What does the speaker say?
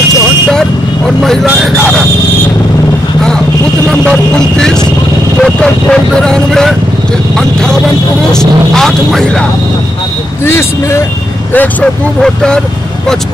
74 और महिला 11। Booth number 29, total पोल 92, 58 पुरुष, 8 महिला। 30 में 102 वोटर, 55।